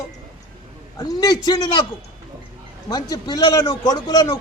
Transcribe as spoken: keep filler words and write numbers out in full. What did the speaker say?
అన్నీ ఇచ్చిండు నాకు, మంచి పిల్లలను, కొడుకులను.